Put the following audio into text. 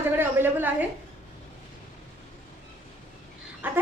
माझ्याकडे अवेलेबल आहे. आता.